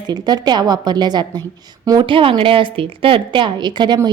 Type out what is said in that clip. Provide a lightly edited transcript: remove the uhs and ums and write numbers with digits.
तर त्या वापरल्या जात नाही. मोठ्या बांगड्या असतील तर त्या एखाद्या.